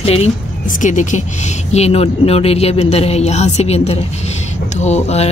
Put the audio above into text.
Flaring इसके देखें, ये नोड एरिया भी अंदर है, यहाँ से भी अंदर है। तो।